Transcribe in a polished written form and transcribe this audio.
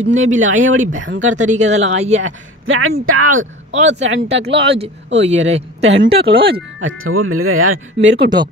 ने भी लगाई है, बड़ी भयंकर तरीके से लगाई है। सांता और सांता क्लॉज, ओ ये रे सांता क्लॉज, अच्छा वो मिल गया यार मेरे को।